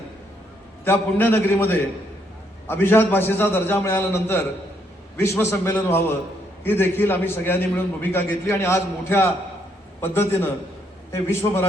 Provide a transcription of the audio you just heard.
त्या पुण्यनगरीमध्ये अभिजात भाषेचा दर्जा मिळाल्यानंतर विश्वसंमेलन व्हावं ही देखील आम्ही सगळ्यांनी मिळून भूमिका घेतली आणि आज मोठ्या पद्धतीनं हे विश्व मराठी.